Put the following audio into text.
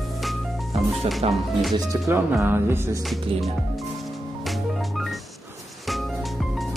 Потому что там не застеклено, а здесь застеклили.